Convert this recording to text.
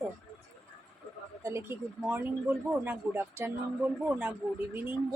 তাহলে কি good morning বলবো, না গুড আফটারনুন বলবো, না গুড ইভিনিং?